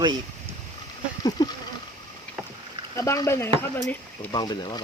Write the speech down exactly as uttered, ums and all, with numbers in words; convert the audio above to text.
ไปอีก อาบังไปไหนครับวันนี้ เออบังไปไหนวะ